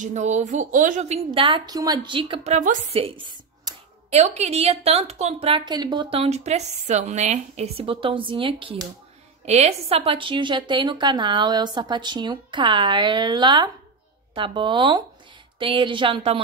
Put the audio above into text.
De novo, hoje eu vim dar aqui uma dica pra vocês. Eu queria tanto comprar aquele botão de pressão, né? Esse botãozinho aqui, ó. Esse sapatinho já tem no canal, é o sapatinho Carla, tá bom? Tem ele já no tamanho.